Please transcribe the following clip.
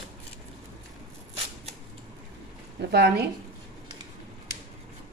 الفاني.